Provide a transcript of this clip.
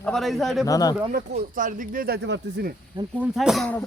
আবার এই সাইডে না, না। পুকুর, আমরা চারিদিক দিয়ে যাইতে পারতেছি না। এখন কোন সাইড আমরা?